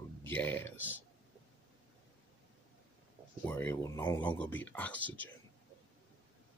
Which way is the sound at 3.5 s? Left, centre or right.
Centre.